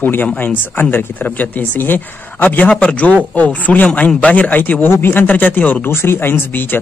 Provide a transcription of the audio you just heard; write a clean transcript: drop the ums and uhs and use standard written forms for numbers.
Sodium ions अंदर की तरफ जाती है, सही है। अब यहाँ पर जो सोडियम आयन बाहर आई थी वो भी अंदर जाती है और दूसरी आयंस भी जाती।